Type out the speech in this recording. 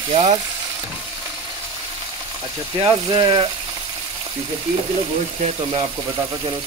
प्याज, अच्छा प्याज क्योंकि 3 किलो गोश्त है तो मैं आपको बताता चलूँ।